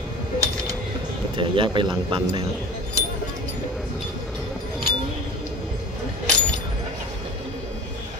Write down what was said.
แถวแยกไปลังตันนะครับ